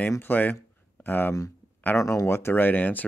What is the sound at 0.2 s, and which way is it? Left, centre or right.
Speech, left.